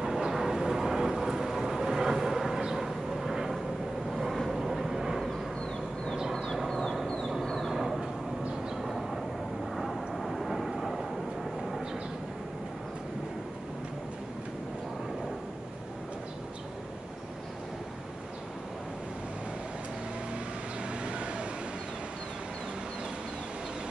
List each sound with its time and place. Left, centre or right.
0.0 s vehicle: centre
6.3 s a sound: centre
6.7 s fowl: centre
7.4 s vehicle: centre
7.7 s vehicle: centre
21.0 s vehicle: right